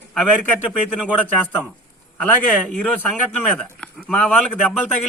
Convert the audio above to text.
అవి అరికట్టే ప్రయత్నం కూడా చేస్తాము. అలాగే ఈరోజు సంఘటన మీద మా వాళ్ళకి దెబ్బలు తగిలి.